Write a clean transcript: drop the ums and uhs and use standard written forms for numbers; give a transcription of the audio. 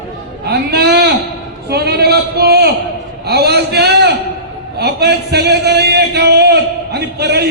अण्णा, सोनारे बाप्पू, आवाज द्या. आपण सगळेजण एक आहोत आणि परळी.